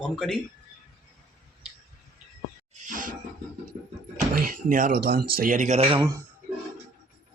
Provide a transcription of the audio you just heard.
આમ કરી ભાઈ ન્યારો તો તૈયારી કરે છે.